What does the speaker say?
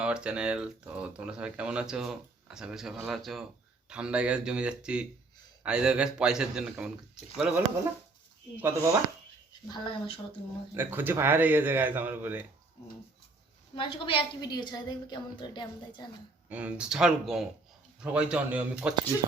Our channel. তো তোমরা সবাই কেমন আছো? আশা করি সবাই ভালো আছো। ঠান্ডায় গ্যাস জমে যাচ্ছি। আর এদের গ্যাস পয়সার জন্য কেমন করছে বলো বলো বলো, কত বাবা? ভালো লাগে না, সরো তুমি মনে হয়। দেখ, খুঁজে ফায়ার হয়ে গেছে গ্যাস আমার উপরে। মানুষ কবে একই ভিডিও ছাড়ে, দেখবে কেমন করে ড্যাম দেয় জানা। ছাড় গো, সবাই জানে আমি কত।